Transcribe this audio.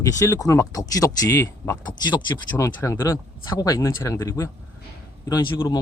이게 실리콘을 막 덕지덕지 붙여놓은 차량들은 사고가 있는 차량들이고요. 이런 식으로.